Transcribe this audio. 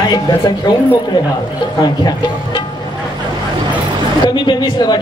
एकदाचा घेऊन मोकळे. हा हा घ्या. कमी पेमीसलं.